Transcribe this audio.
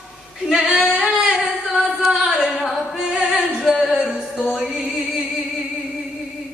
Knez Lazare na pendžeru stoji.